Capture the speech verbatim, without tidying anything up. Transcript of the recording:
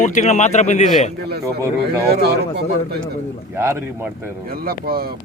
ಮೂರು ತಿಂಗಳು ಮಾತ್ರ ಬಂದಿದೆ. October, November. ಆರೋಪ ಮಾಡ್ತಾ ಇದ್ದಾರೆ. ಯಾರು ಮಾಡ್ತಾ ಇರೋದು? ಎಲ್ಲ. ಪ-.